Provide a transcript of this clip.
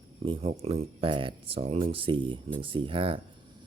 มี 618 214 145